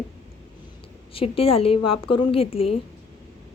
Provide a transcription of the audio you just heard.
शिट्टी झाली, वाफ करून घेतली.